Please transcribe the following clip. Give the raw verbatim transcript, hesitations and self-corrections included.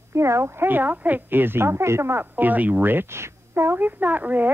You know, hey, I'll take I'll take Is he is, him up for it. Is he rich? No, he's not rich.